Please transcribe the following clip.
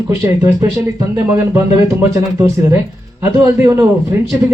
ಖುಷಿ ಆಯಿತು. ಎಸ್ಪೆಷಲಿ ತಂದೆ ಮಗನ ಬಾಂಧವ್ಯ ತುಂಬ ಚೆನ್ನಾಗಿ ತೋರಿಸಿದ್ದಾರೆ. ಅದು ಅಲ್ಲದೆ ಇವನು ಫ್ರೆಂಡ್ಶಿಪ್ಗೆ.